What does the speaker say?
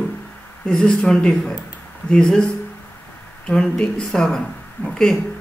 This is 25. This is 27. Okay.